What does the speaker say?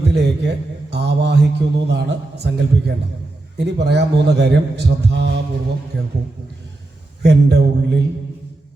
ഇതിലേക്ക് ആവാഹിക്കുന്നു എന്നാണ് സങ്കല്പിക്കേണ്ടത്. ഇനി പറയാൻ പോകുന്ന കാര്യം ശ്രദ്ധാപൂർവം കേൾക്കൂ. എന്റെ ഉള്ളിൽ.